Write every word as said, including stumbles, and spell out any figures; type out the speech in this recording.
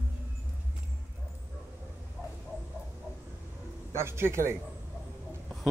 That's chickly.